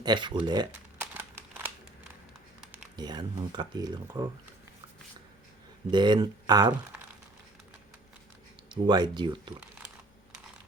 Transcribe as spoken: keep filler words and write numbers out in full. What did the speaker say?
F uli. Yan, ang kapilong ko. Then R, wide U two.